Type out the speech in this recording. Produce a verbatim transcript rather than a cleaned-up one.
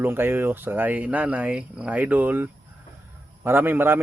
Kayo sa kay nanay, mga idol. Maraming maraming.